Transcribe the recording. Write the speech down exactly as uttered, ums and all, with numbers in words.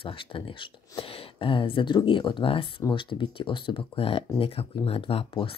Svašta nešto. E, za drugi od vas možete biti osoba koja nekako ima dva posla.